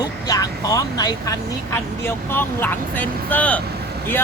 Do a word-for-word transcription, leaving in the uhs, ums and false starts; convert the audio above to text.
ทุกอย่างพร้อมในคันนี้คันเดียวกล้องหลังเซ็นเซอร์เกียร์